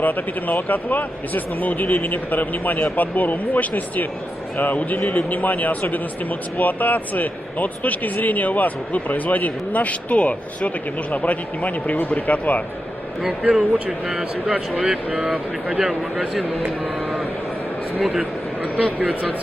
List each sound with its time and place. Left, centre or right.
0.0 s speech: left
13.4 s speech: centre